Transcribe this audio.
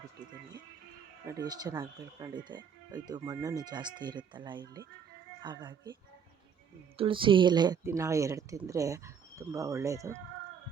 ಬಿಟ್ಟಿದ್ದೀನಿ. ನೋಡಿ ಎಷ್ಟು ಚೆನ್ನಾಗಿ ಬೆಳ್ಕೊಂಡಿದೆ. ಇದು ಮಣ್ಣನ್ನು ಜಾಸ್ತಿ ಇರುತ್ತಲ್ಲ ಇಲ್ಲಿ, ಹಾಗಾಗಿ ತುಳಸಿ ಎಲೆ ದಿನ 2 ತಿಂದರೆ ತುಂಬ ಒಳ್ಳೆಯದು.